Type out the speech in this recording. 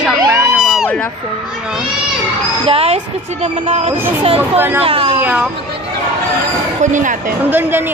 Siya, pero nawawala phone niya. Guys, kasi naman ako sa cellphone Huwag ka nang niya. umiyak. Kunin natin. Ang ganda ni